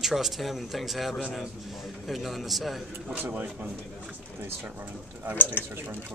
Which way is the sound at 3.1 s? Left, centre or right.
Right.